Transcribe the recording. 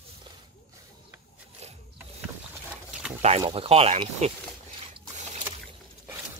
Tài một hơi khó làm.